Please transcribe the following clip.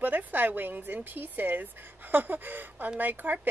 Butterfly wings in pieces on my carpet.